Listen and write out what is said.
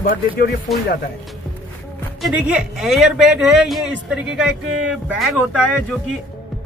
भर देती है और ये फूल जाता है। ये देखिए एयर बैग है, ये इस तरीके का एक बैग होता है जो कि।